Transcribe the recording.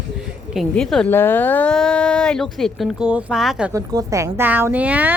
เก่งที่สุดเลย ลูกศิษย์คุณครูฟ้ากับคุณครูแสงดาวเนี่ย